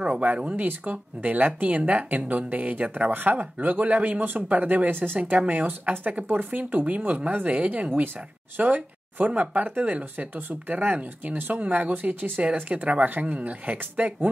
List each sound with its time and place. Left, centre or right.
0.5 s a woman's voice: right
4.2 s a woman's voice: right